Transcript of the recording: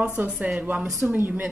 Also said, well, I'm assuming you meant